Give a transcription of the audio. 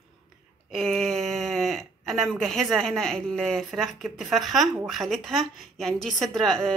أنا مجهزة هنا الفراخ، جبت فرخة وخليتها، يعني دي صدر.